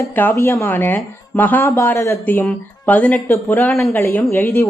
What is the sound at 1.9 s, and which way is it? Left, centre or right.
Speech, left.